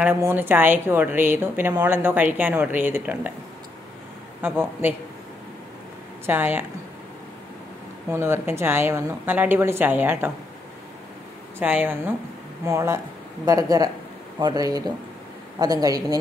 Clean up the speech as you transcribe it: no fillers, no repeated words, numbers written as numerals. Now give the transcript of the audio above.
ഞങ്ങൾ 3 ചായക്ക് ഓർഡർ ചെയ്തു. പിന്നെ മോളെന്തോ കഴിക്കാൻ ഓർഡർ ചെയ്തിട്ടുണ്ട്. അപ്പോൾ ദേ ചായ, 3 പേർക്കും ചായ വന്നു. നല്ല അടിപൊളി ചായ കേട്ടോ. ചായ വന്നു. മോള് ബർഗർ ഓർഡർ ചെയ്തു, അതും കഴിക്കുന്നു.